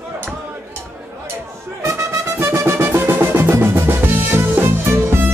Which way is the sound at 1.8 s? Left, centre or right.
Right.